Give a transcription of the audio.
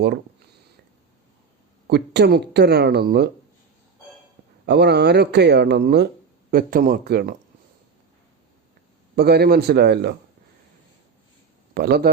അവർ കുറ്റമുക്തരാണെന്ന്, അവർ ആരൊക്കെയാണെന്ന് വ്യക്തമാക്കുകയാണ്. ഇപ്പം കാര്യം മനസ്സിലായല്ലോ. പല.